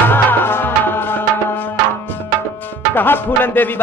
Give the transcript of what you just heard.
कहा फूलन देवी।